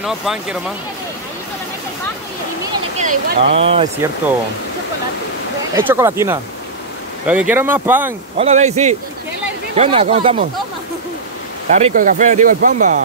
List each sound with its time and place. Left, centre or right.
0.0 s speech: centre
3.0 s speech: right
5.8 s speech: centre
8.4 s speech: right
11.7 s speech: right